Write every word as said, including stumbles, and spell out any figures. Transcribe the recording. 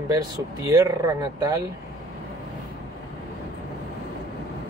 Ver su tierra natal.